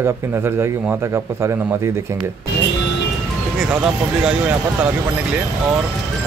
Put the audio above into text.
आपकी नज़र जाएगी वहाँ तक आपको सारे नमाजी दिखेंगे। कितनी ज़्यादा पब्लिक आई हो यहाँ पर तरावी पढ़ने के लिए। और।